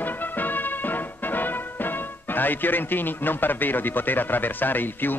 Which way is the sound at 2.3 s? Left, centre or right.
Left.